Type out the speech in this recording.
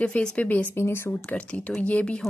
Face पे base भी नहीं सूट करती, तो ये भी।